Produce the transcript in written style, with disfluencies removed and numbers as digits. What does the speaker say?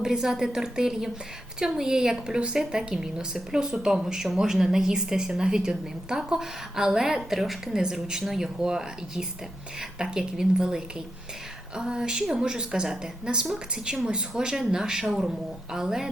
Обрізати тортильї. В цьому є як плюси, так і мінуси. Плюс у тому, що можна наїстися навіть одним тако, але трошки незручно його їсти, так як він великий. Що я можу сказати? На смак це чимось схоже на шаурму, але